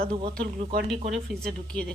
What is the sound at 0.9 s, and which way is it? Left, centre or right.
Speech, centre.